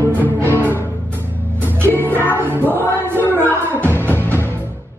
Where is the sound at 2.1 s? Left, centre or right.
Left.